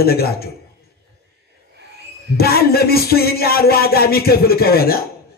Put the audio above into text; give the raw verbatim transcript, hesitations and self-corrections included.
ነግራችሁ ባል ለሚስቱ ይህን ያህል ዋጋ የሚከፍል ከሆነ።